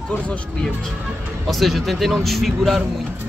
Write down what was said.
Cores aos clientes. Ou seja, tentei não desfigurar muito.